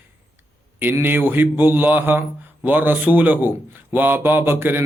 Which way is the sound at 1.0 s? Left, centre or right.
Right.